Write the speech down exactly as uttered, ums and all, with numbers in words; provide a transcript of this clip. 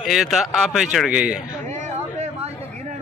ये तो आप ही चढ़ गई है।